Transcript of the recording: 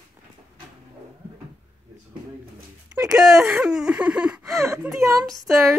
Die hamsters.